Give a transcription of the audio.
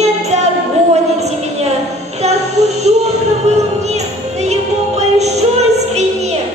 Догоните меня. Так удобно было мне на его большой спине.